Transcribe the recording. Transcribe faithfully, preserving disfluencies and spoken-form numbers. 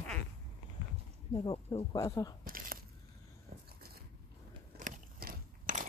The rock pool, whatever.